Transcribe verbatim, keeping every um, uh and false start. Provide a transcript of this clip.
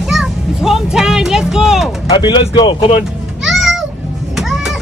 It's home time. Let's go. Abby, let's go. Come on. No.